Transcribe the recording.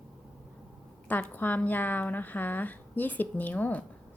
ตัดความยาวนะคะ 20 นิ้ว